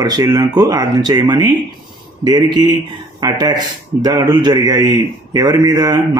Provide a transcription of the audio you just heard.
పరిశీలనకు ఆజ్ఞ చేయమని. దేనికి? అటాక్స్, దాడులు జరిగాయి. ఎవరి మీద?